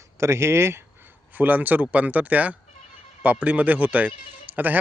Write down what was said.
तर हे फुलांचं रूपांतर त्या पापडीमध्ये होत आहे. आता ह्या.